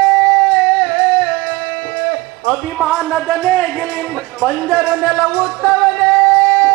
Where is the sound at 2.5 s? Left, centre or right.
Left.